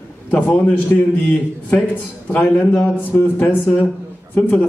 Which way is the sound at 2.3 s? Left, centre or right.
Left.